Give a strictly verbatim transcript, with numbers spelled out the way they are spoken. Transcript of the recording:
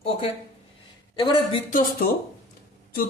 ওকে, এবারে বৃত্তস্থ।